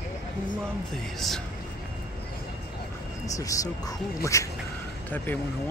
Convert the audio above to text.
Love these. These are so cool. Look at Taipei 101.